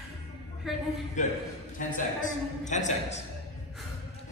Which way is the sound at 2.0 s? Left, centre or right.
Left.